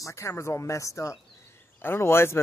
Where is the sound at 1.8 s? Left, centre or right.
Left.